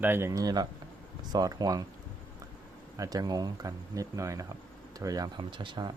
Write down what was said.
ได้อย่างนี้ละ สอดห่วง อาจจะงงกันนิดหน่อยนะครับ จะพยายามทำช้าๆ